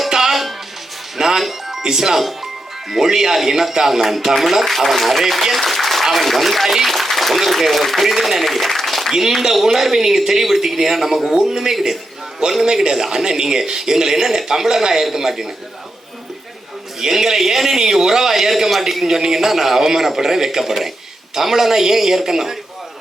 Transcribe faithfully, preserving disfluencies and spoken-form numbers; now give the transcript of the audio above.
இனத்தால் நான் இஸ்லாம், மொழியால் இனத்தால் நான் தமிழன், அவன் அரேபியன், அவன் வங்காளி. உங்களுக்கு புரியுதுன்னு நினைக்கிறேன். இந்த உணர்வை நீங்க தெளிவுபடுத்திக்கிட்டீங்கன்னா நமக்கு ஒண்ணுமே கிடையாது, ஒண்ணுமே கிடையாது. அண்ணா, நீங்க எங்களை என்ன தமிழனா ஏற்க மாட்டீங்க, எங்களை ஏன்னு நீங்க உறவா ஏற்க மாட்டீங்கன்னு சொன்னீங்கன்னா நான் அவமானப்படுறேன், வெட்கப்படுறேன். தமிழனா ஏன் ஏற்கணும்?